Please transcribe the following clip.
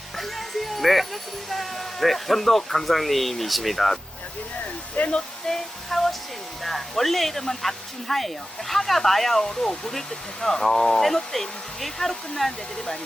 안녕하세요. 네. 반갑습니다. 네, 현덕 강사님이십니다. 여기는 세노테 카워시입니다. 원래 이름은 악춘하예요. 하가 마야어로 물을 뜻해서 세노테 이름 중에 하로 끝나는 데들이 많이.